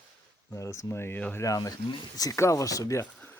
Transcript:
Зараз ми її оглянемо. Мені цікаво, щоб я.